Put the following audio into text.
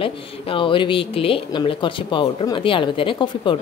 ഒരു വീക്കിലി നമ്മൾ കുറച്ച് പൗഡറും അതേ അളവ് തന്നെ കോഫി പൗഡറും.